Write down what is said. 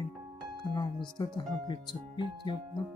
Kanalımızda daha birçok video.